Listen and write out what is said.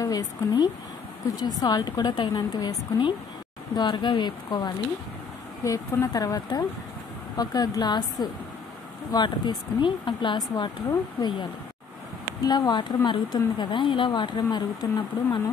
వేసుకుని కొంచెం సాల్ట్ కూడా తగినంత వేసుకుని దోరగా వేపుకోవాలి. వేపుకున్న తర్వాత ఒక గ్లాసు వాటర్ తీసుకుని ఆ గ్లాస్ వాటర్ వేయాలి. ఇలా వాటర్ మరుగుతుంది కదా, ఇలా వాటర్ మరుగుతున్నప్పుడు మనం